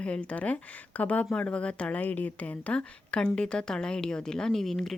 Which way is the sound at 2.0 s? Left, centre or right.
Left.